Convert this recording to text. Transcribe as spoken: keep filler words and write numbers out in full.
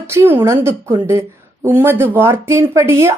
உணர்ந்து கொண்டு உமது வார்த்தையின்படியே.